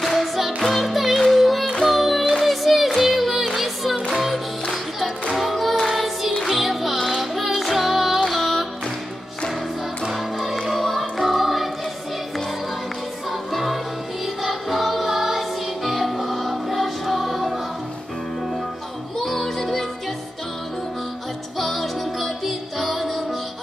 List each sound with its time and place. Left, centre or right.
0.0 s music: centre
5.3 s music: centre
10.1 s music: centre
13.3 s music: centre
19.1 s music: centre
21.5 s music: centre